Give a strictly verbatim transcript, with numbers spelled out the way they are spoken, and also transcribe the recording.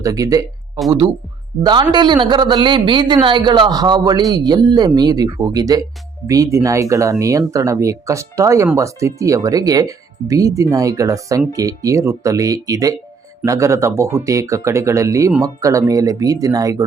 ಒದಗಿದೆ. ಹೌದು, ದಾಂಡೇಲಿ ನಗರದಲ್ಲಿ ಬೀದಿ ನಾಯಿಗಳ ಹಾವಳಿ ಎಲ್ಲೆ ಮೀರಿ ಹೋಗಿದೆ. ಬೀದಿ ನಾಯಿಗಳ ನಿಯಂತ್ರಣವೇ ಕಷ್ಟ ಎಂಬ ಸ್ಥಿತಿಯವರೆಗೆ ಬೀದಿ ನಾಯಿಗಳ ಸಂಖ್ಯೆ ಏರುತ್ತಲೇ ಇದೆ. ನಗರದ ಬಹುತೇಕ ಕಡೆಗಳಲ್ಲಿ ಮಕ್ಕಳ ಮೇಲೆ ಬೀದಿ ನಾಯಿಗಳು.